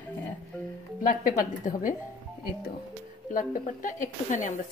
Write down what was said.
Black pepper দিতে হবে। এই তো ব্ল্যাক পেপারটা একটুখানি আমরা।